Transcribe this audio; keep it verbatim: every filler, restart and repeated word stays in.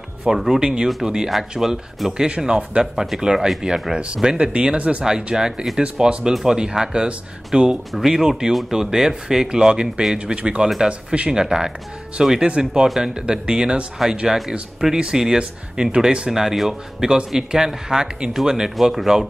For routing you to the actual location of that particular I P address. When the D N S is hijacked, it is possible for the hackers to reroute you to their fake login page, which we call it as phishing attack. So it is important that D N S hijack is pretty serious in today's scenario because it can hack into a network router.